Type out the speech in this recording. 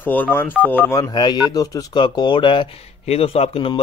4141 है। ये दोस्तों इसका कोड है। ये दोस्तों आपके नंबर।